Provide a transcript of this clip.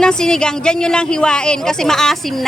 Ng sinigang, dyan nyo lang hiwain kasi maasim na.